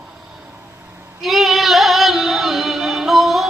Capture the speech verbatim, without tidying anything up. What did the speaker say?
إلى النور.